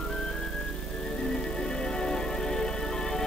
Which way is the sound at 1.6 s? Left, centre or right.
Centre.